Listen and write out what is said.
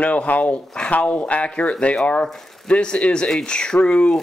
Know how accurate they are. This is a true